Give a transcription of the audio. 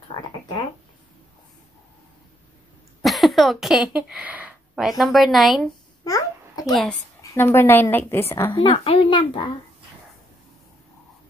Try that again. Okay. Right, number 9. 9? Okay. Yes. Number 9 like this. No, I remember.